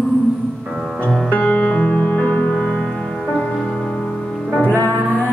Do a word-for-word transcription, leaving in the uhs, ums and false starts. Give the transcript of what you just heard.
Blind.